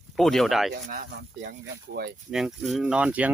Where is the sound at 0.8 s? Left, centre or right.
Right.